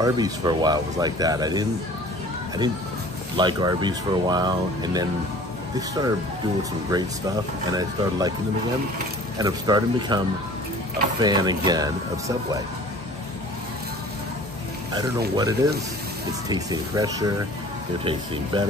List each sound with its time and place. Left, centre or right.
0.0 s speech: centre
3.3 s speech: centre
9.4 s speech: centre
15.0 s speech: centre